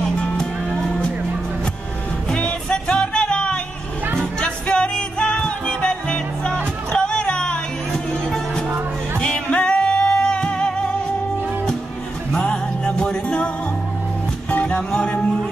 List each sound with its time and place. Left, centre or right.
0.2 s music: centre
2.3 s music: centre
12.4 s music: centre
14.5 s music: left